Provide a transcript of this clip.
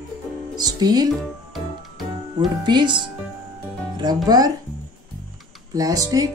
Steel, wood piece, rubber, plastic.